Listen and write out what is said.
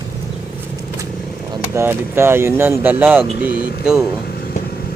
Ang dali tayo ng dalag dito.